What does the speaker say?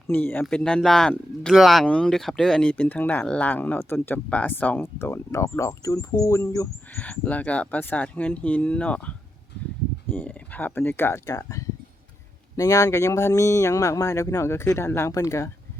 นี่อันเป็นด้านหลังเด้อครับเด้อ อันนี้เป็นทางด้านหลังเนาะ ต้นจำปาสองต้น ดอกจูนพูนอยู่ แล้วก็ปราสาทเฮือนหินเนาะ นี่ภาพบรรยากาศกะ ในงานก็ยังบ่ทันมีหยังมากมายดอกพี่น้อง ก็คือด้านหลังเพิ่นก็